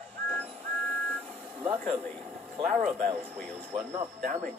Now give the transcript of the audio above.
Luckily, Clarabelle's wheels were not damaged.